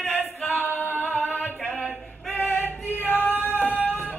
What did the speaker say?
Es Kraken mit dir.